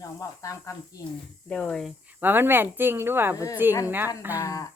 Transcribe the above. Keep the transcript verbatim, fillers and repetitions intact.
น้องบอกตามความจริง โดย ว่ามันแม่นจริงหรือว่าบ่จริงนะ ขั้นว่า